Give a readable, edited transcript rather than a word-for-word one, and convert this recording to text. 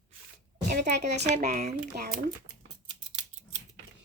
Evet arkadaşlar, ben geldim.